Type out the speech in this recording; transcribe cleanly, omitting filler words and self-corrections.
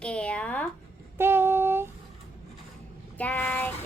게요. 네. 자,